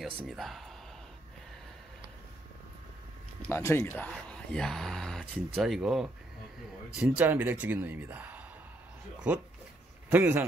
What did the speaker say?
이었습니다. 11,000입니다. 이야, 진짜 이거 진짜 매력적인 놈입니다. Good. 동영상.